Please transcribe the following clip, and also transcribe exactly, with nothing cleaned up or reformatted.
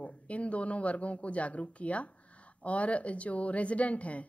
इन दोनों वर्गों को जागरूक किया और जो रेजिडेंट हैं।